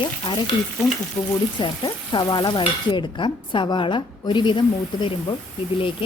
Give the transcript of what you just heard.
അര ടീസ്പൂൺ ഉപ്പ് കൂടി ചേർത്ത് സവാള വഴറ്റിയെടുക്കാം. സവാള ഒരുവിധം മൂത്ത് വരുമ്പോൾ ഇതിലേക്ക്